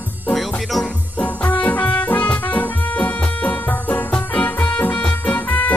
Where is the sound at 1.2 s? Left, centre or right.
Left.